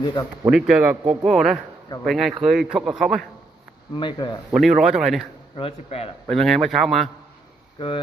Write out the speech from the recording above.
นี่ครับ วันนี้เจอกับโกโก้นะ ครับ เป็นไงเคยชกกับเขาไหม ไม่เคย วันนี้ร้อยเท่าไหร่เนี่ย 118อ่ะ เป็นยังไงเมื่อเช้ามา เกิ